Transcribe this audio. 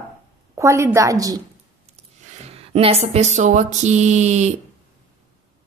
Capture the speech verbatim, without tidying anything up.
qualidade nessa pessoa que.